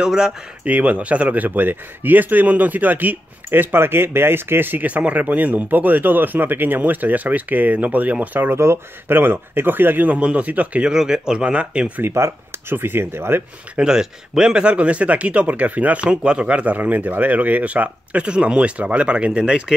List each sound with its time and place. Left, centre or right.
0.0 s speech: centre
0.7 s speech: right
4.8 s speech: right
8.5 s speech: right
9.1 s speech: right
10.8 s speech: centre
12.0 s speech: right
13.7 s speech: centre
16.7 s speech: right